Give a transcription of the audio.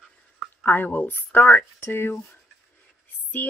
I will start to seal.